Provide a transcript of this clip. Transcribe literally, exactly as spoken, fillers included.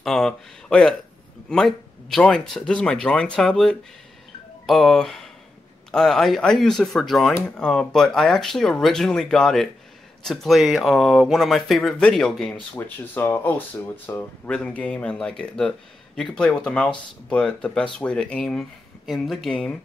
Uh, oh yeah, my drawing. T- this is my drawing tablet. Uh, I, I, I use it for drawing, uh, but I actually originally got it to play uh, one of my favorite video games, which is uh, Osu. It's a rhythm game, and like it, the you can play it with the mouse, but the best way to aim in the game.